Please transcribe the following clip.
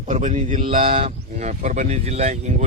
Parbhani जिल्हा, Hingoli.